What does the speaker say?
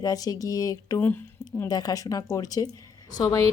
কাছে গিয়ে একটু দেখাশোনা করছে। সবাই।